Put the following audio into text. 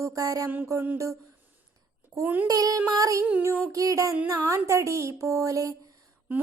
കരം കൊണ്ടു കുണ്ടിൽ മറിഞ്ഞു കിടന്നാൻ തടി പോലെ.